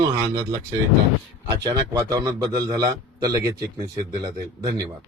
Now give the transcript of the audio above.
हा अंदाज लक्षात घ्यायचा. अचानक वातावरणात बदल झाला तर लगेच एक मेसेज दिला जाईल. धन्यवाद.